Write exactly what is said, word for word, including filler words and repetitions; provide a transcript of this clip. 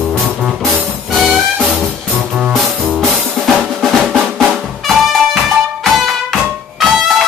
(no speech)